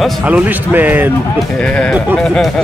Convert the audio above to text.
Was? Hallo Lichtman. Yeah.